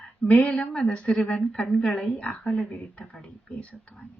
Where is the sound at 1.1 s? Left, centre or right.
Centre.